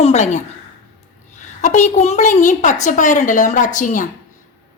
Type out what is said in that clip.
കുമ്പളങ്ങ. അപ്പോൾ ഈ കുമ്പളങ്ങയും പച്ചപ്പയറുണ്ടല്ലോ, നമ്മുടെ അച്ചിങ്ങ.